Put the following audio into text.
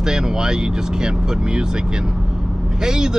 Understand why you just can't put music and pay the